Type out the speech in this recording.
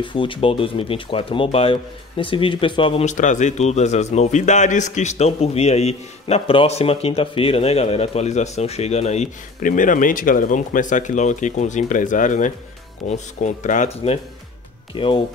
Efootball 2024 Mobile. Nesse vídeo, pessoal, vamos trazer todas as novidades que estão por vir aí na próxima quinta-feira, né, galera? Atualização chegando aí. Primeiramente, galera, vamos começar aqui logo aqui com os empresários, né? Com os contratos, né? Que é o